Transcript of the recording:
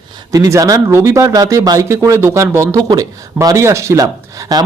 তিনি জানান, রবিবার রাতে বাইকে করে দোকান বন্ধ করে বাড়ি আসছিলাম।